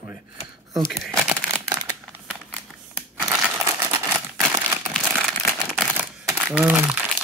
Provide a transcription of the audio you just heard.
Okay.